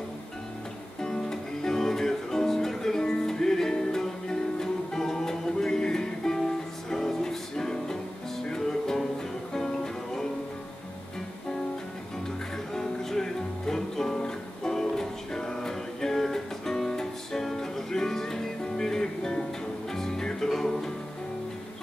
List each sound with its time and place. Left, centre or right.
1.0 s music: centre
12.7 s music: centre